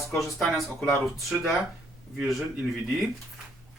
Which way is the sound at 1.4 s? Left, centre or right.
Centre.